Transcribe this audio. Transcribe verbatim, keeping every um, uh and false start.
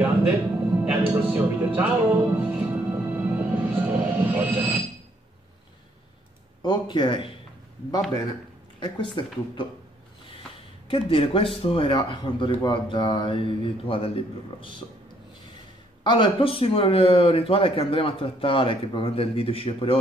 Grande e al mio prossimo video. Ciao! Ok, va bene, e questo è tutto. Che dire, questo era quanto riguarda il rituale del libro rosso. Allora, il prossimo rituale che andremo a trattare, che probabilmente il video uscirà pure.